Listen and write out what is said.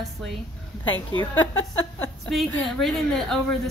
Thank you. Speaking, reading over the